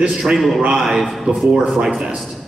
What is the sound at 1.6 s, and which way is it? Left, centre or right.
Speech, right.